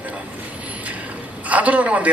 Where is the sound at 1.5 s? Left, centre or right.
Right.